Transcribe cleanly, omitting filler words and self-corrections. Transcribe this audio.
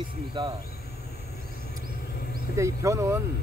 있습니다. 근데 이 벼는